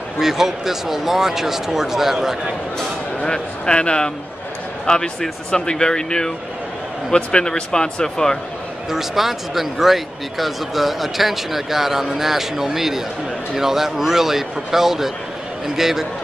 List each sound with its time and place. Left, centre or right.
0.2 s speech: centre
3.2 s speech: left
8.9 s speech: centre